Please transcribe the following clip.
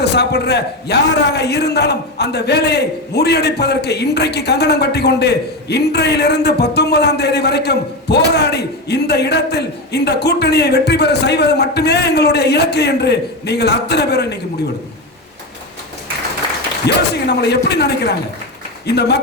சாப்பிடுற யாராக இருந்தாலும் அந்த வேலையை முறியடிப்பதற்கு இன்றைக்கு கங்கணம் கட்டி கொண்டு இன்றையிலிருந்து 19ஆம் தேதி வரைக்கும் போராடி இந்த இடத்தில் இந்த கூட்டணியை வெற்றி பெற செய்வது மட்டுமே எங்களுடைய இலக்கு என்று நீங்கள் அத்தனை பேரும் இன்னைக்கு முடிவெடுக்கணும். யோசிங்க, நம்மளை எப்படி நினைக்கிறாங்க இந்த.